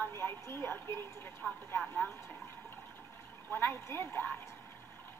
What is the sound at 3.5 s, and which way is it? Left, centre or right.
Speech, left.